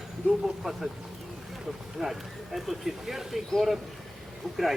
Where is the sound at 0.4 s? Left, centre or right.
Centre.